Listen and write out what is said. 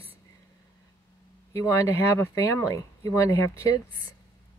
He wanted to have a family. He wanted to have kids.